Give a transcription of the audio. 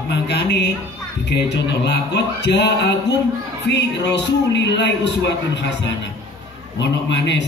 Makane digawe contoh laqad ja'akum fi Rasulillahi uswatun hasanah. Ono maneh.